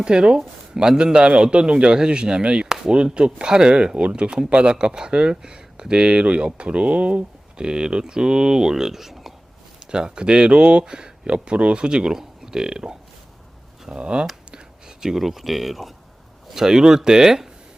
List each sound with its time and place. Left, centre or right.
0.0 s speech: right; by 9.3 s centre
9.8 s speech: right
14.5 s a sound: centre
15.2 s speech: centre
16.5 s speech: centre